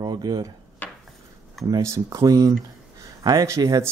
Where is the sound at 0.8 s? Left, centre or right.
Left.